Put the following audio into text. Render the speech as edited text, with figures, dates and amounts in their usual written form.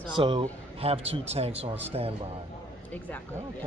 So have two tanks on standby. Exactly. Okay.